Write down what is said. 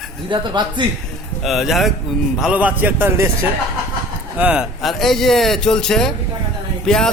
দুই দাঁতের বাচ্চি। যাই হোক, ভালো বাচ্চা একটা এসছে। হ্যাঁ, আর এই যে চলছে পেঁয়াজ।